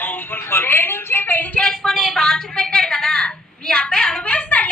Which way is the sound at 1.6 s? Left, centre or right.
Centre.